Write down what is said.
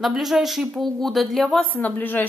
На ближайшие полгода для вас и на ближайшие